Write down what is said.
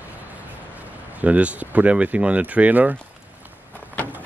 So just put everything on the trailer.